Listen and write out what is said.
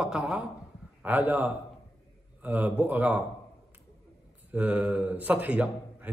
وقع على بؤرة سطحية.